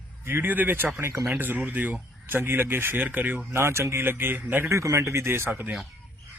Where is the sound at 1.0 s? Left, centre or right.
Right.